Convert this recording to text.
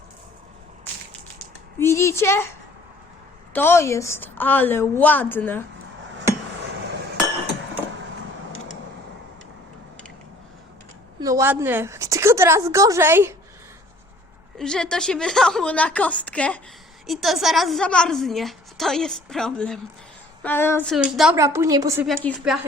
Widzicie? To jest, ale ładne. No ładne, tylko teraz gorzej, że to się wylało na kostkę i to zaraz zamarznie. To jest problem. Ale no cóż, dobra, później posypię jakimś piachem.